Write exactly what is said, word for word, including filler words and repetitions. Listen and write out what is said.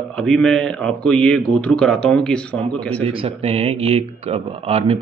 अभी मैं आपको ये गो थ्रू कराता हूँ कि इस फॉर्म को कैसे देख सकते हैं। ये एक आर्मी।